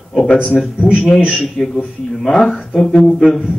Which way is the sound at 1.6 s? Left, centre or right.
Centre.